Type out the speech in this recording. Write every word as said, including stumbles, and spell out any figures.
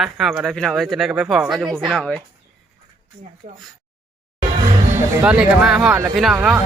เฮาก็ได้พี่น้องเอ้ยจะได้ก็ไปพอกันอยู่ผู้พี่น้องเอ้ย ตอนนี้ก็มาฮอดแล้วพี่น้องเนาะ